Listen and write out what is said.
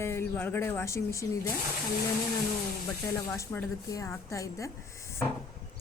ಇಲ್ಲಿ ಒಳಗಡೆ washing machine ಇದೆ, ಅಲ್ಲೇ ನಾನು ಬಟ್ಟೆ ಎಲ್ಲ ವಾಶ್ ಮಾಡೋದಕ್ಕೆ ಹಾಕ್ತಾಯಿದ್ದೆ.